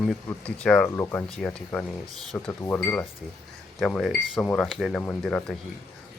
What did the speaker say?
धार्मिक वृत्तीच्या लोकांची या ठिकाणी सतत वर्दळ असते. त्यामुळे समोर असलेल्या मंदिरातही.